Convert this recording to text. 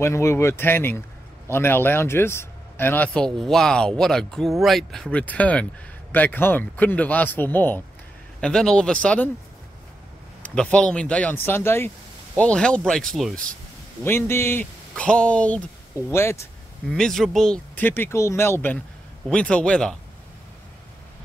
When we were tanning on our lounges, and I thought, wow, what a great return back home. Couldn't have asked for more. And then all of a sudden, the following day on Sunday, all hell breaks loose. Windy, cold, wet, miserable, typical Melbourne winter weather.